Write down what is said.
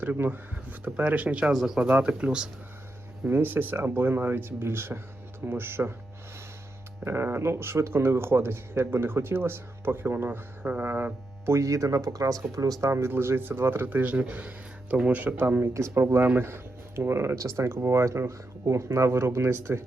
Потрібно в теперішній час закладати плюс місяць або й навіть більше, тому що ну, швидко не виходить, як би не хотілося, поки воно поїде на покраску, плюс там відлежиться 2-3 тижні, тому що там якісь проблеми частенько бувають на виробництві.